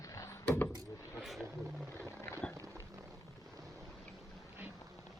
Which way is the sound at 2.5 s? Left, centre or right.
Right.